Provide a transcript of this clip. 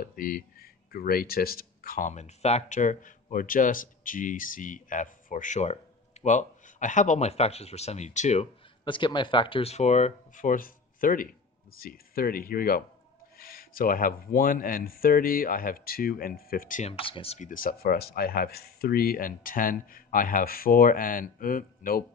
The greatest common factor, or just GCF for short. Well, I have all my factors for 72. Let's get my factors for 30. Let's see, 30, here we go. So I have 1 and 30, I have 2 and 15. I'm just going to speed this up for us. I have 3 and 10. I have 4 and, nope.